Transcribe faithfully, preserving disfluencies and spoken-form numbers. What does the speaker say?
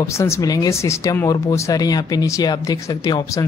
Options मिलेंगे, system और बहुत सारे यहाँ पे नीचे आप देख सकते हैं ऑप्शन।